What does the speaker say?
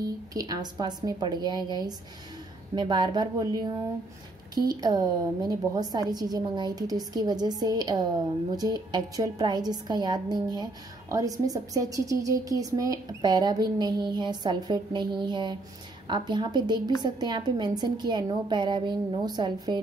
के आसपास में पड़ गया है गाइस। मैं बार बार बोल रही हूँ कि मैंने बहुत सारी चीज़ें मंगाई थी, तो इसकी वजह से मुझे एक्चुअल प्राइस इसका याद नहीं है। और इसमें सबसे अच्छी चीज़ है कि इसमें पैराबेन नहीं है, सल्फेट नहीं है। आप यहाँ पे देख भी सकते हैं, यहाँ पे मेंशन किया है no paraben, no sulphate.